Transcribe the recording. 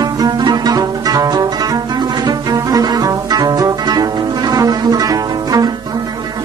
(no speech)